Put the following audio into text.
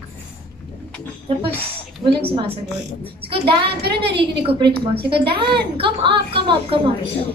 Tapos, walang sumasagot. Sabi ko, "Dan," pero naririnig ko pa rin yung boses. Sabi ko, "Dan, come up, come up, come up."